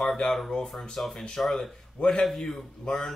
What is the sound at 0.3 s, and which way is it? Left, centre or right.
Speech, centre.